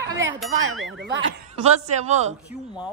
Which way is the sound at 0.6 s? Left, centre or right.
Right.